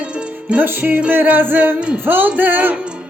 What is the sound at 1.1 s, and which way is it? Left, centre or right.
Music, right.